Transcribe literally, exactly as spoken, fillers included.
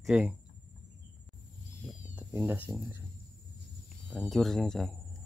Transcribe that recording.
Oke. Ya, kita pindah sini. Banjur sini coy.